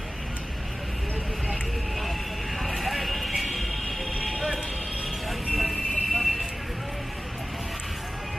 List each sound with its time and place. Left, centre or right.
1.5 s vehicle: centre
2.7 s clip-clop: centre
5.5 s vehicle: centre